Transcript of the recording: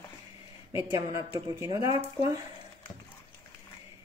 Mettiamo un altro pochino d'acqua.